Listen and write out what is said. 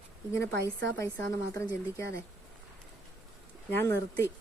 ഇങ്ങനെ പൈസ പൈസ എന്ന് മാത്രം ചിന്തിക്കാതെ ഞാൻ നിർത്തി.